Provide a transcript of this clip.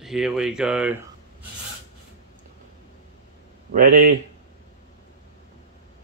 Here we go. Ready?